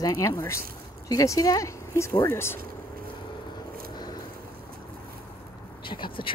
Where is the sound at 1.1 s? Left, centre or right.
Left.